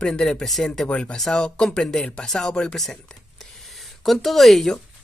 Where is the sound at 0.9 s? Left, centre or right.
Left.